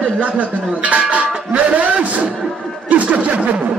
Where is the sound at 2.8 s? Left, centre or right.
Right.